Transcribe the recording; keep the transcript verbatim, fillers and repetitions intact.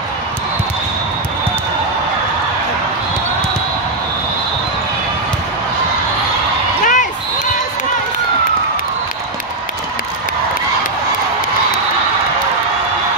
Nice, nice, nice.